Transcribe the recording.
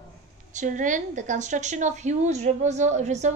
Children, the construction of huge reservoirs.